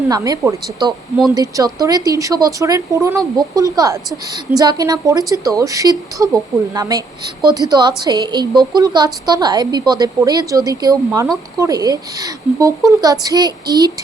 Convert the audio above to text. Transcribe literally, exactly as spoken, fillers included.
নামে পরিচিত। মন্দির চত্বরে তিনশো বছরের পুরনো বকুল গাছ, যা কিনা পরিচিত সিদ্ধ বকুল নামে। কথিত আছে, এই বকুল গাছতলায় বিপদে পড়ে যদি কেউ মানত করে বকুল গাছে ইট।